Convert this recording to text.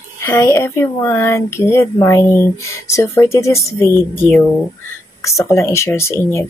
Hi everyone! Good morning! So for today's video, gusto ko lang i-share sa inyo.